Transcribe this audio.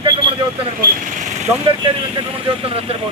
ವೆಂಕಟರಮಣ ದೇವಸ್ಥಾನ ಇರ್ಬೋದು, ಡೊಂಗರಕೇರಿ ವೆಂಕಟರಮಣ ದೇವಸ್ಥಾನ ರಸ್ತೆ ಇರ್ಬೋದು.